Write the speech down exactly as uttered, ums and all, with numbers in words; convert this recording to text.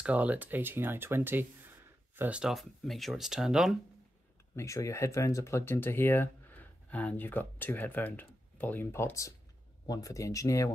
Scarlett eighteen i twenty. First off, make sure it's turned on. Make sure your headphones are plugged into here, and you've got two headphone volume pots, one for the engineer, one